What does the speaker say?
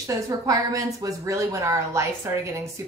Those requirements was really when our life started getting super